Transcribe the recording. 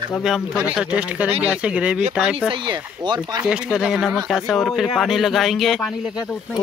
तो अभी हम थोड़ा सा टेस्ट करेंगे, ऐसे ग्रेवी टाइप सही है और टेस्ट करेंगे नमक कैसा, और फिर पानी लगाएंगे। पानी लेके तो उतना।